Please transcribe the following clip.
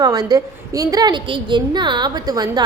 வந்து இந்திராணிக்கு என்ன ஆபத்து வந்தாலும்.